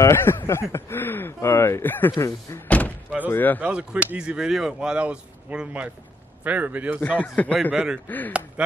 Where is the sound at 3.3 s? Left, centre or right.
Left.